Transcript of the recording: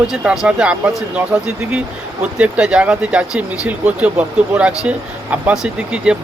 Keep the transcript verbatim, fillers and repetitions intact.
হচ্ছে তার সাথে আব্বাস নওশাদ সিদ্দিকী প্রত্যেকটা জায়গাতে যাচ্ছে, মিছিল করছে, বক্তব্য রাখছে। আব্বাস সিদ্দিকী যে।